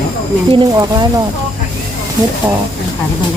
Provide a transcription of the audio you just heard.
ปีหนึ่งออกหลายรอบเห็ดเพาะ ค่ะ